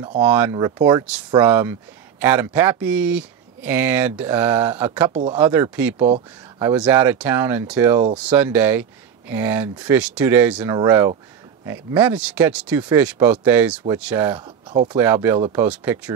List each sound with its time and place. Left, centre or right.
0.2 s speech: centre
5.1 s speech: right
5.4 s speech: centre
5.9 s speech: right
6.6 s speech: centre
14.7 s speech: centre